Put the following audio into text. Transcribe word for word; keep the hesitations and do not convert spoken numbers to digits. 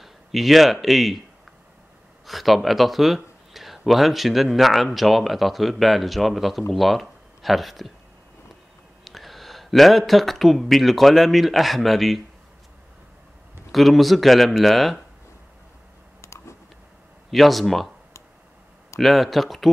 Yə, ey xitab ədatı və həmçinin də nəəm cavab ədatı, bəli cavab ədatı bunlar hərfdir. Lə təktub bil qələmil əhməri. Qırmızı qələmlə yazma. Lə təktub.